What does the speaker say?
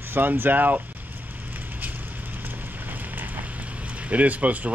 Sun's out. It is supposed to